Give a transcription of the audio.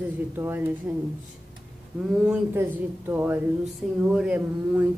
Vitórias, gente. Muitas vitórias. O Senhor é muito.